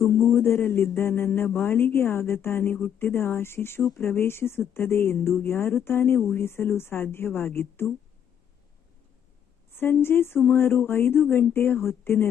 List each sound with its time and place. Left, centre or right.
0.3 s a woman's voice: left
9.7 s a woman's voice: left